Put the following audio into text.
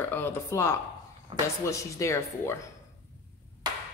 The flock. That's what she's there for.